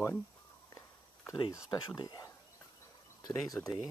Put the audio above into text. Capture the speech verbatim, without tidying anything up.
One. Today's a special day. Today's a day.